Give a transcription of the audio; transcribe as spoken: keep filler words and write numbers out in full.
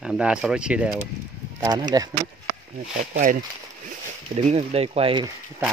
Làm ra sau đó chia đều, tán nó đẹp lắm. Cháu quay đi, đứng ở đây quay tán.